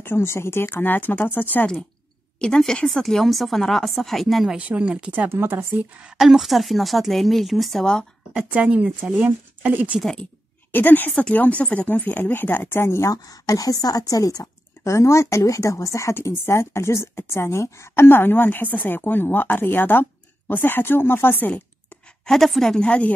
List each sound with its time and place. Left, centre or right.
0.0 s speech: left
2.4 s speech: centre
4.6 s speech: centre
5.3 s speech: right
6.0 s speech: centre
8.3 s speech: centre
10.7 s speech: left
13.1 s speech: left
22.2 s speech: centre